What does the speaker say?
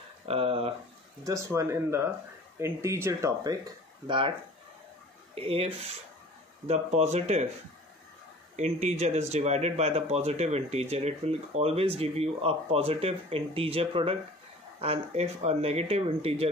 This one in the integer topic, that if the positive integer is divided by the positive integer, it will always give you a positive integer product, and if a negative integer